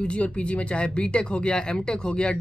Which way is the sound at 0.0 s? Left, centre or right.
Left.